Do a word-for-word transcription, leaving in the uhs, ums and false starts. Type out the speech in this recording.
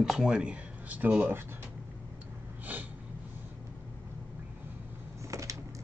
twenty still left.